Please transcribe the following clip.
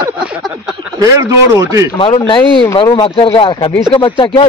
फिर जोड़ होती। मारो नहीं, मारो मक्कर का खबीस का बच्चा क्या।